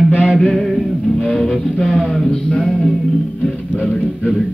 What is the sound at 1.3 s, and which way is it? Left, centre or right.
Music, centre.